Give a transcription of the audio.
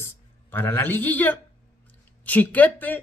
Para la liguilla, Chiquete.